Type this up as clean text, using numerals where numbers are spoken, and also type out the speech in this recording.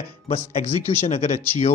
बस एग्जीक्यूशन अगर अच्छी हो।